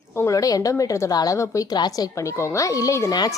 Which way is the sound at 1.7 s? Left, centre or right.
Left.